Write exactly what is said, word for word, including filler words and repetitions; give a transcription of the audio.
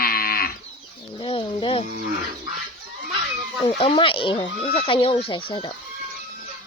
เด้อเด้อ เออเอาไม้เหรอนี่สักขยงใส่ซะดอก